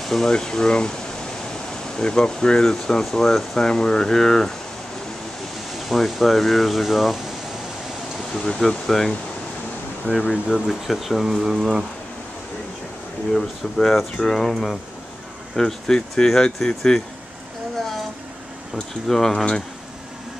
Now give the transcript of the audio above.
It's a nice room. They've upgraded since the last time we were here 25 years ago, which is a good thing. They redid the kitchens and they gave us the bathroom. And there's TT. Hi, TT. Hello. What you doing, honey?